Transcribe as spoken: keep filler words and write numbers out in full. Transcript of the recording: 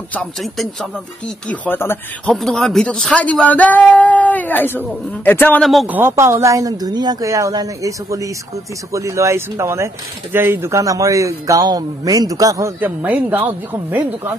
চাম চাম চাম চাম কি কি হয় তাৰমানে সম্পূৰ্ণভাৱে ভিডিঅ'টো চাই দিব আৰু দেই। আহিছো এতিয়া মানে মই ঘৰৰ পৰা ওলাই আহিলো, ধুনীয়াকৈ এয়া ওলাই আহিলো। এই চকলি স্কুটি চকলি লৈ আহিছো। তাৰমানে এতিয়া এই দোকান আমাৰ এই গাঁৱৰ মেইন দোকানখন, এতিয়া মেইন গাঁৱত যিখন মেইন দোকান।